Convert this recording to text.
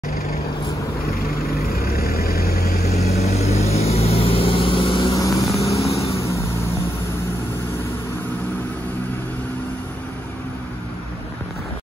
(no speech)